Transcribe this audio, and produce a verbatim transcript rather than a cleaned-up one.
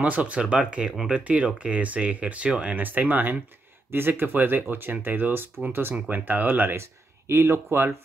Vamos a observar que un retiro que se ejerció en esta imagen dice que fue de ochenta y dos punto cincuenta dólares y lo cual.